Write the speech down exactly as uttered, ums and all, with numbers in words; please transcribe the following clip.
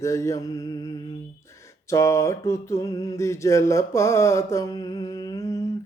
చాటుతుంది జలపాతం.